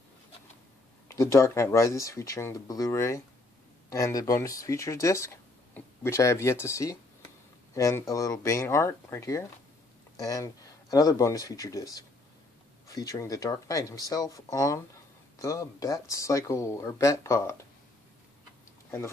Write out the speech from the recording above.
The Dark Knight Rises featuring the Blu-ray and the bonus features disc, which I have yet to see, and a little Bane art right here, and another bonus feature disc featuring the Dark Knight himself on the Bat Cycle or Bat Pod. And the